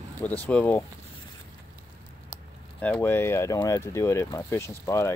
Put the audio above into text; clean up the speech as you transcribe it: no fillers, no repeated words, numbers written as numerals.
with a swivel. That way I don't have to do it at my fishing spot. I